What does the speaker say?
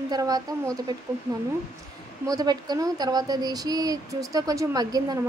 తర్వాత మూత పెట్టుకుంటున్నాను. మూత పెట్టుకుని తర్వాత తీసి చూస్తే కొంచెం మగ్గిందనమాట.